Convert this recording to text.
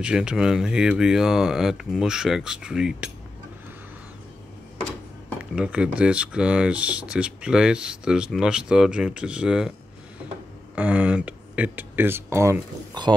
Gentlemen, here we are at Mushegh Street. Look at this, guys. This place, there's nashta drink dessert, and it is on